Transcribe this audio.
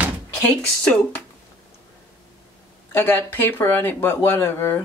Cake soap. I got paper on it, but whatever.